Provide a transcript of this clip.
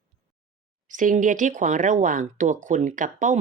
สิ่งเดียวที่ขวางระหว่างตัวคุณกับเป้า